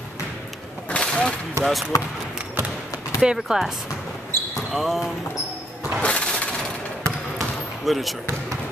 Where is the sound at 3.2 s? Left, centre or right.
Centre.